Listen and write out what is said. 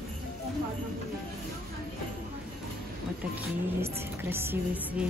Вот такие есть красивые свечи.